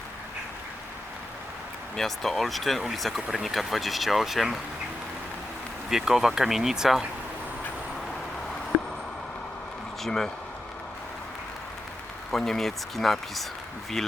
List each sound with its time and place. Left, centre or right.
2.0 s speech: centre
5.9 s speech: centre
10.0 s speech: centre
12.3 s speech: centre